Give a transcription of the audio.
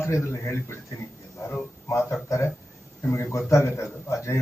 ಇದರಲ್ಲಿ ಹೇಳಿಬಿಡ್ತೀನಿ, ಎಲ್ಲರೂ ಮಾತಾಡ್ತಾರೆ, ನಿಮಗೆ ಗೊತ್ತಾಗುತ್ತೆ ಅದು ಅಜಯ್.